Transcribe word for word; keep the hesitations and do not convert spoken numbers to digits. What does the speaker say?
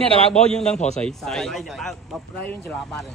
អ្នកដែលបើកបរយើងដឹងប្រុសស្រី ស្រីបើប្តីវិញច្រឡំបាត់។